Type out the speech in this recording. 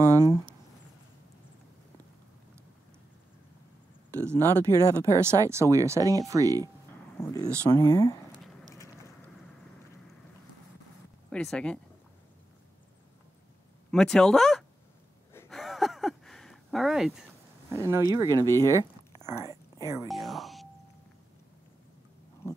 One does not appear to have a parasite, so we are setting it free. We'll do this one here. Wait a second. Matilda? All right. I didn't know you were going to be here. All right, here we go.